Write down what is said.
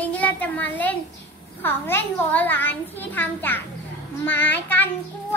วันนี้เราจะมาเล่น ของเล่นโบราณที่ทำจากไม้ก้านกล้วย